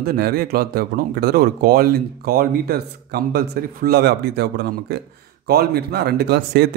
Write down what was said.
வந்து நிறைய கிளாத் தேவைப்படும். கிட்டத்தட்ட ஒரு கால் மீட்டர்ஸ் கம்பல்சரி ஃபுல்லாகவே அப்படி தேவைப்படும் நமக்கு. கால் மீட்டர்னால் ரெண்டு கிளாத் சேர்த்து.